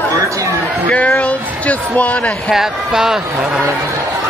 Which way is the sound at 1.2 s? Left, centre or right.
Centre.